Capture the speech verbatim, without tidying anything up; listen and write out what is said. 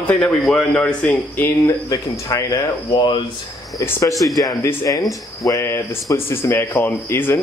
One thing that we were noticing in the container was, especially down this end where the split system aircon isn't,